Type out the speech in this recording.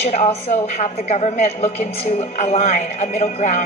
Should also have the government look into a line, a middle ground.